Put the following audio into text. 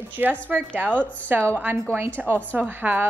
Just worked out, so I'm going to also have